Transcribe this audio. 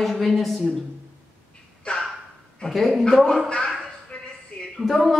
Rejuvenescido. Tá. Ok? Então, Acordar rejuvenescido. Então.